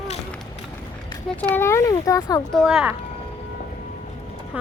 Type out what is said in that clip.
เราเจอแล้วหนึ่งตัวสองตัว